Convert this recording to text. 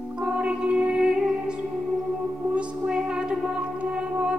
Cor Iesu, usque ad mortem.